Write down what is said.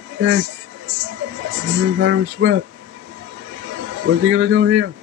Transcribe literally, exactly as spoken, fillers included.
Six. Swift. What's he gonna do here?